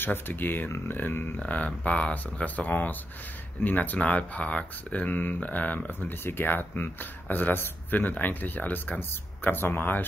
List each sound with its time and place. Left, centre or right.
0.0 s speech: left
1.4 s speech: left
9.1 s speech: left